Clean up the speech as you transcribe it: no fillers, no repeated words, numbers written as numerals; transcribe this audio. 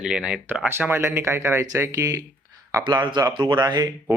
नाहीत. तर अशा महिलांनी काय करायचं आहे की आपला अर्ज अप्रूव्हर आहे.